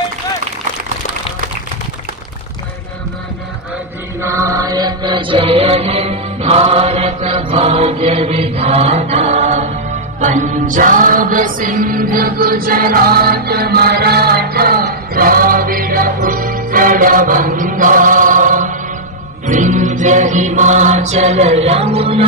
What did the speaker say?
अधिनायक जय हे भारत भाग्य विधाता। पंजाब सिंध गुजरात मराठा द्राविड उत्कल बंगा विंध्य हिमाचल यमुना।